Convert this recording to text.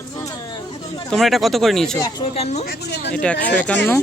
তোমরা এটা কত করে নিয়েছো? এটা 151।